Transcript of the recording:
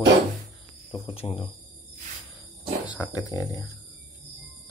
Tuh kucing tuh sakit kayak dia.